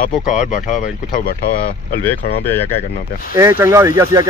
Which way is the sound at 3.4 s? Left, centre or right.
Centre.